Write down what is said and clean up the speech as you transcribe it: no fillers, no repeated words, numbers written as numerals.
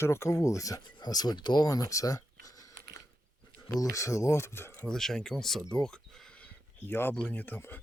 Широка вулиця, асфальтована, все. Було село тут величеньке, вон садок, яблуні там.